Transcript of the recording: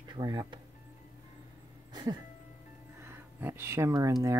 Strip. That shimmer in there.